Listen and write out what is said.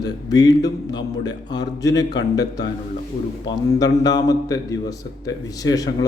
വീണ്ടും നമ്മുടെ അർജുനെ കണ്ടെത്താനുള്ള ഒരു 12-ാമത്തെ ദിവസത്തെ വിശേഷങ്ങൾ.